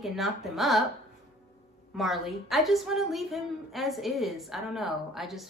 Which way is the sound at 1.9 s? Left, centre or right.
Centre.